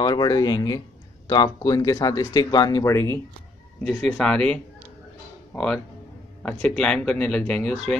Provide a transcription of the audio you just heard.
और बड़े हो जाएंगे तो आपको इनके साथ स्टिक बांधनी पड़ेगी जिसके सहारे और अच्छे क्लाइंब करने लग जाएंगे उस पर।